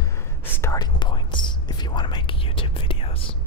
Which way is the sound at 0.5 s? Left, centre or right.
Centre.